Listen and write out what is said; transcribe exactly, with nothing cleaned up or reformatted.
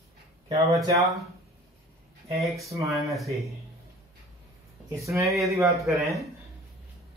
क्या बचा? X minus ए। इसमें भी यदि बात करें।